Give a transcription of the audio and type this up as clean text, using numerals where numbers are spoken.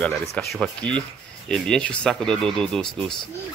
Galera, esse cachorro aqui, ele enche o saco dos.